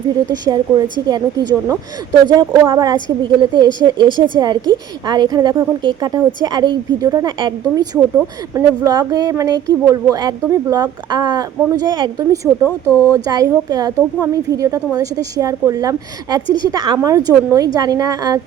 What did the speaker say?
ভিডিওতে শেয়ার করেছি কেন কী জন্য। তো যাই হোক, ও আবার আজকে বিকেলেতে এসেছে আর কি। আর এখানে দেখো এখন কেক কাটা হচ্ছে। আর এই ভিডিওটা না একদমই ছোট, মানে ভ্লগে মানে কি বলবো, একদমই ব্লগ অনুযায়ী একদমই ছোট। তো যাই হোক, তবু আমি ভিডিওটা তোমাদের সাথে শেয়ার করলাম। অ্যাকচুয়ালি সেটা আমার জন্যই, জানি না।